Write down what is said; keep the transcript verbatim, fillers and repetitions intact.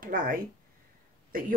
Play that you're